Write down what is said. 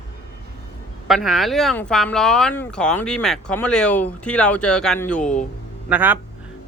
ปัญหาเรื่องความร้อนของ D-Max Common Rail ที่เราเจอกันอยู่นะครับ